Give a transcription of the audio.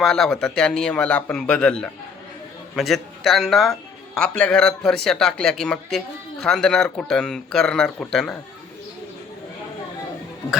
आला होता, त्या नियमाला आपण बदलला. म्हणजे त्यांना आपल्या घरात फरशा टाकल्या की मग ते खांदणार कुठं, करणार कुठं ना.